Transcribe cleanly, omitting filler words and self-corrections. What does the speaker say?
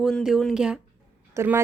देऊन घ्या. तर.